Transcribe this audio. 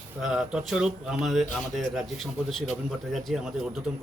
তৎস্বরূপ আমাদের রাজ্যিক সম্পাদক শ্রী রবীন ভট্টাচার্য আমাদের ঊর্ধ্বতন।